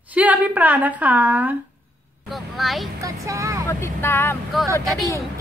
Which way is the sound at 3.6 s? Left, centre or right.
Left.